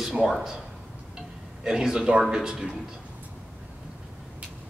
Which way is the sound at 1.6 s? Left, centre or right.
Centre.